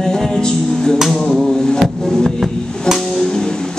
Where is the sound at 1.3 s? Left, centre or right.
Centre.